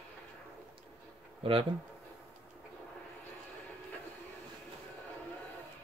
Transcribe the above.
What happened?